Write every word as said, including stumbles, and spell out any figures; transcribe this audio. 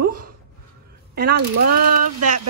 And I love that.